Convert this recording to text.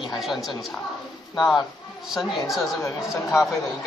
还算正常。那深颜色这个深咖啡的应该。